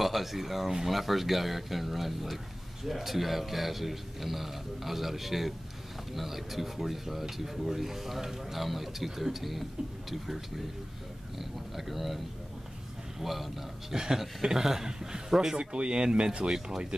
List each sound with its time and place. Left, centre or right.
0.0 s a man's voice: centre
13.2 s a man's voice: centre
13.9 s a man's voice: right
15.5 s speech: right